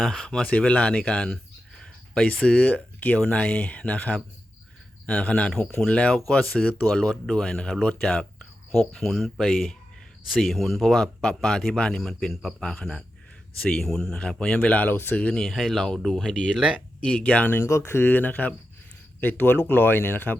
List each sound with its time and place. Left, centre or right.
0.0 s speech: centre
0.3 s speech: centre
12.6 s speech: centre; by 15.3 s left
15.3 s speech: centre
16.6 s speech: centre
17.0 s speech: centre
17.6 s speech: left